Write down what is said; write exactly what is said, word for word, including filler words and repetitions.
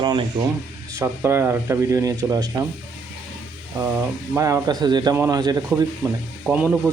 আসসালামু আলাইকুম। শতকরার আরেকটা ভিডিও নিয়ে চলে আসলাম। মানে আমার কাছে যেটা মনে হয় যেটা খুবই মানে কমন।